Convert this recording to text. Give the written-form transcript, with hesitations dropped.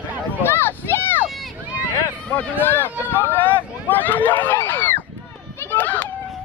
Go, shoot! Yes. Come on, Juliana. Let's go, Dad. Come on, Juliana. Go!